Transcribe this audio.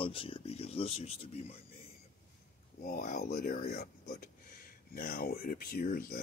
Plugs here because this used to be my main wall outlet area, but now it appears that